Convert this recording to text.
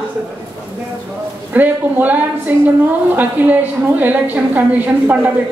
రేపు Mulayam సింగ్ను అఖిలేష్ను election commission పండబెట్టి.